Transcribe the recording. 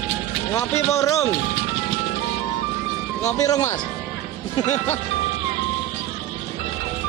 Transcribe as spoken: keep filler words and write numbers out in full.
Ngopi porong. Ngopi rong, Mas.